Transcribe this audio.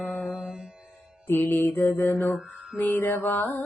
ತಿಳಿದದನು ನಿರವಾ.